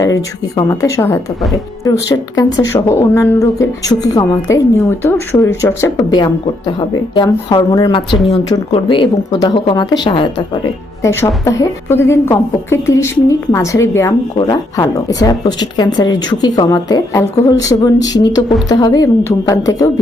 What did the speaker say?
ঝুঁকি কমাতে সহায়তা করে। প্রোস্টেট ক্যান্সার সহ অন্যান্য রোগের ঝুঁকি কমাতে নিয়মিত শরীরচর্চা বা ব্যায়াম করতে হবে। ব্যায়াম হরমোনের মাত্রা নিয়ন্ত্রণ করবে এবং প্রদাহ কমাতে সহায়তা করে। তাই সপ্তাহে প্রতিদিন কমপক্ষে 30 মিনিট মাঝারি ব্যায়াম করা ভালো। এছাড়া প্রোস্টেট ক্যান্সারের ঝুঁকি কমাতে অ্যালকোহল সেবন সীমিত করতে হবে এবং ধূমপান থেকেও।